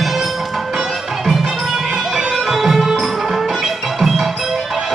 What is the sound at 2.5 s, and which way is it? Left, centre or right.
Music, centre.